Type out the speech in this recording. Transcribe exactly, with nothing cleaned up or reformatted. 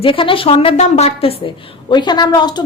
যেখানে স্বর্ণের দাম বাড়তেছে ওইখানে আমরা অষ্ট।